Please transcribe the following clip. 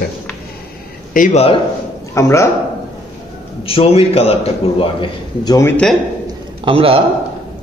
এইবার আমরা জমির কালারটা করব আগে। জমিতে আমরা